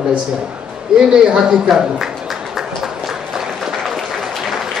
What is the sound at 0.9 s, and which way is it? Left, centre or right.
Speech, centre.